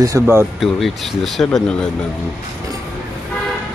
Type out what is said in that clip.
Is about to reach the 7-Eleven.